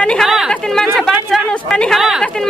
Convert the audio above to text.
पानी खाएर 10 दिन मान्छे बाँच्छ, पानी खाएर 10 दिन।